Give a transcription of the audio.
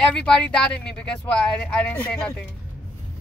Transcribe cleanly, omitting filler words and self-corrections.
Everybody doubted me, but guess what? I didn't say nothing.